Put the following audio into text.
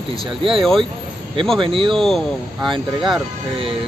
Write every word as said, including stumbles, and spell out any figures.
Justicia. El día de hoy hemos venido a entregar eh,